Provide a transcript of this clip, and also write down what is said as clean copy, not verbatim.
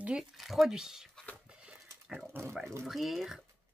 Du produit. Alors, on va l'ouvrir.